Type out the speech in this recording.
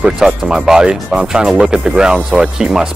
Tucked to my body, but I'm trying to look at the ground so I keep my